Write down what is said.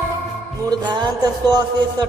मूर्धांत स्व से।